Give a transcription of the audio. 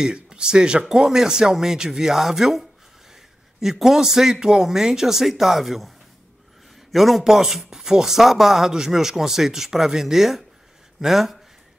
Seja comercialmente viável e conceitualmente aceitável. Eu não posso forçar a barra dos meus conceitos para vender, né?